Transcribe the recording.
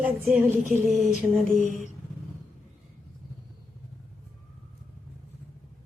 লাগছে হোলি খেলে সোনাদের।